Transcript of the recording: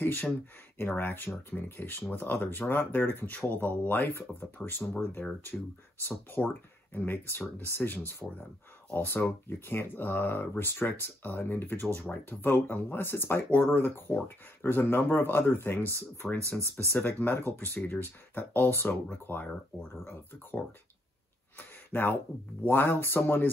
Interaction, or communication with others. We're not there to control the life of the person. We're there to support and make certain decisions for them. Also, you can't restrict an individual's right to vote unless it's by order of the court. There's a number of other things, for instance, specific medical procedures that also require order of the court. Now, while someone is